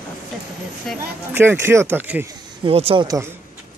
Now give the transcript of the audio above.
כן, קחי אותה, קחי. היא רוצה אותך.